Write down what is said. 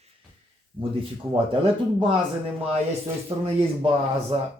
Модифікувати. Але тут бази немає, з цієї сторони є база.